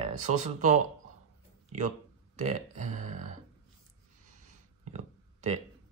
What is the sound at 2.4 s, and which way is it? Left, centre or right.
Speech, right.